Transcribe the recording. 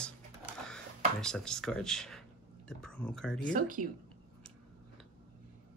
There's Centiskorch, the promo card here. So cute.